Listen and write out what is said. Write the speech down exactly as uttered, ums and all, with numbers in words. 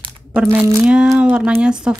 Permennya warnanya soft.